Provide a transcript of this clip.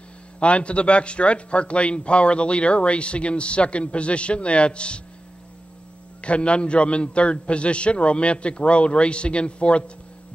On to the backstretch, Parklane Power the leader, racing in second position. That's Conundrum in third position. Romantic Road racing in fourth.